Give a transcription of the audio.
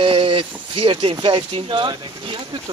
14, 15. Ja, die heb ik.